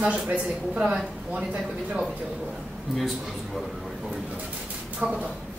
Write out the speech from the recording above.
Kaže predsjednik uprave, on je taj koji bi trebao biti odgovoran. Nismo razgovarali ovih dana. Kako to?